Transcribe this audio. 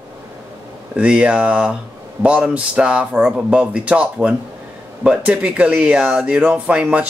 the bottom staff or up above the top one. But typically you don't find much